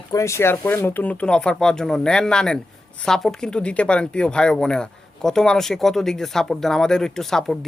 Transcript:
করেন, শেয়ার করেন, নতুন নতুন অফার পাওয়ার জন্য। নেন না নেন, সাপোর্ট কিন্তু দিতে পারেন প্রিয় ভাই ও বোনেরা। কত মানুষকে কত দিক দিয়ে সাপোর্ট দেন, আমাদেরও একটু সাপোর্ট।